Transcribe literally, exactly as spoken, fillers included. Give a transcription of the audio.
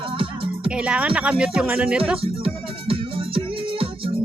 Kailangan nakamute yung ano nito.